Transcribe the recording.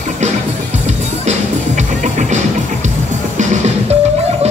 (no speech)